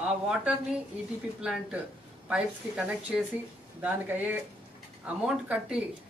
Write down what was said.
ఆ వాటర్ని ETP plant పైప్స్కి connect చేసి దానికి అయ్యే అమౌంట్ కట్టి.